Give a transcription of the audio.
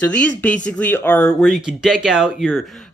So these basically are where you can deck out your